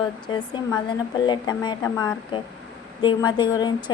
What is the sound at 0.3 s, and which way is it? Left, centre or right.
A woman's voice, centre.